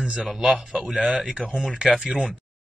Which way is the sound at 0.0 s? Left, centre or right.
Right.